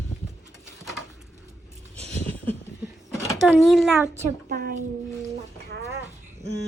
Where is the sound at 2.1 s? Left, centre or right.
Centre.